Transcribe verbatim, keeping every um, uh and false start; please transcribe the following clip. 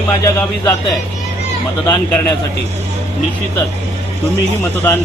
माझ्या गावी जात आहे मतदान करण्यासाठी. निश्चितच तुम्हीही मतदान.